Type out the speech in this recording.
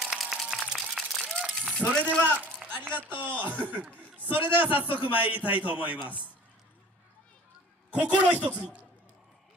それではありがとう。それでは早速参りたいと思います。心一つに。